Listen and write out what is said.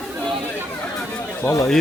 Vallahi.